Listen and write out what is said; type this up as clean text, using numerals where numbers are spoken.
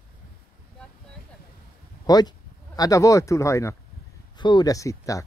Hogy? Hát a volt tulajnak. Fú, de szitták.